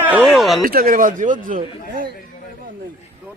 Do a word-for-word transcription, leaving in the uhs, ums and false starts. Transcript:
ও আল্লাহ করে বাজছি, বুঝছো?